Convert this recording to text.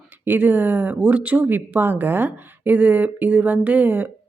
இது உரிச்சும் விற்பாங்க. இது வந்து.